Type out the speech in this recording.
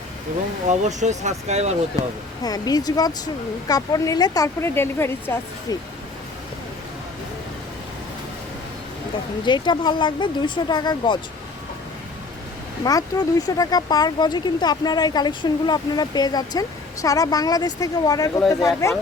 এবং অবশ্যই সাবস্ক্রাইবার হতে হবে। হ্যাঁ, 20 গজ কাপড় নিলে তারপরে delivery charge free. দেখুন, যেটা ভাল লাগবে 200 টাকা গজ, মাত্র 200 টাকা পার গজে কিন্তু আপনারা এই কালেকশনগুলো আপনারা পেয়ে যাচ্ছেন। সারা বাংলাদেশ থেকে অর্ডার করতে পারবেন।